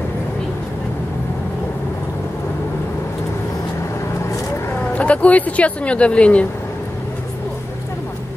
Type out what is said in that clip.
А какое сейчас у нее давление?